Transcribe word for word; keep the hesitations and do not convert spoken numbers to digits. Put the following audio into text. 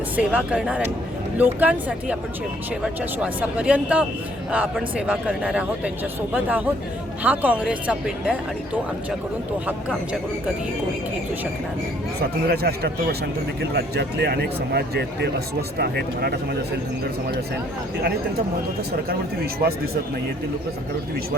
सेवा करणार आणि लोकांसाठी आपण शेव शेवटच्या श्वासापर्यंत आपण सेवा करणार आहोत, त्यांच्यासोबत आहोत. हा काँग्रेसचा पिंड आहे आणि तो आमच्याकडून, तो हक्क आमच्याकडून कधीही कोणी खेचू शकणार नाही. स्वातंत्र्याच्या अठ्ठ्याहत्तर वर्षांनंतर देखील राज्यातले अनेक समाज जे आहेत ते अस्वस्थ आहेत. मराठा समाज असेल, धनगर समाज असेल ते, आणि त्यांचा महत्त्वाचा सरकारवरती विश्वास दिसत नाही आहे. ते लोक सरकारवरती विश्वास.